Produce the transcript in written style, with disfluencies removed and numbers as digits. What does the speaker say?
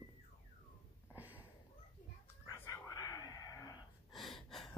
I said what I have.